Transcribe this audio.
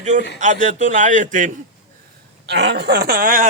আজ এত্তুন আঁই এতিম। আঁই